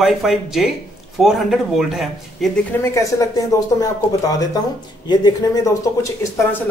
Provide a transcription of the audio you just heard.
55J 400 volt है। ये दिखने में कैसे लगते हैं दोस्तों, मैं आपको बता देता हूं। ये दिखने में दोस्तों कुछ इस तरह से।